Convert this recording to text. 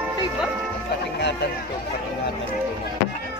Diba? Patingatan to, patingatan to.